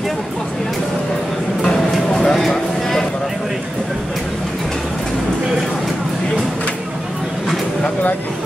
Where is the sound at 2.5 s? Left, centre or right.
Centre.